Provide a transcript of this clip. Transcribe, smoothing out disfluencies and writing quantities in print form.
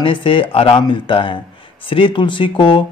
से आराम मिलता है। श्री तुलसी को।